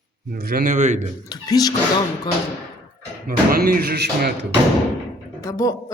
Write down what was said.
Вже не вийде. То пічка дам, кажу. Нормальний же ж метод. Та бо.